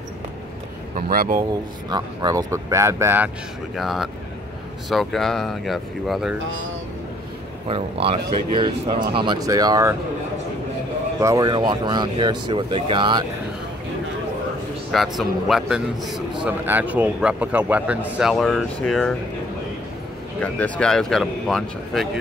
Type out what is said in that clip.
From Rebels, not Rebels, but Bad Batch. We got Ahsoka, I got a few others. Quite a lot of figures. I don't know how much they are, but we're gonna walk around here, see what they got. Got some weapons, some actual replica weapon sellers here. Got this guy who's got a bunch of figures.